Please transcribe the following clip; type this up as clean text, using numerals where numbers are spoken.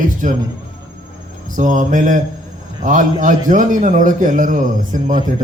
Life journey. So ಆಮೇಲೆ ಆ ಜರ್ನಿನ ನೋಡೋಕ್ಕೆ ಎಲ್ಲರೂ ಸಿನಿಮಾ ಥಿಯೇಟರ್.